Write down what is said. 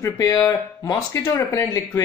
Prepare mosquito repellent liquid.